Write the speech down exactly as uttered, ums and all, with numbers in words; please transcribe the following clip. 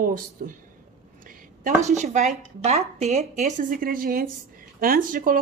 Gosto. Então, a gente vai bater esses ingredientes antes de colocar.